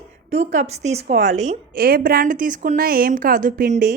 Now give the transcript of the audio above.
2 cups తీసుకోవాలి. ఏ brand తీసుకున్నా ఏం కాదు పిండి.